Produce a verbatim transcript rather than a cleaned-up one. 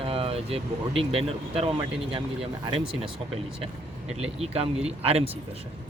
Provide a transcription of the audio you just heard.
જે hoarding banner ઉતારવા માટેની કામગીરી અમે આરએમસીને સોંપેલી છે, એટલે એ કામગીરી આરએમસી કરશે.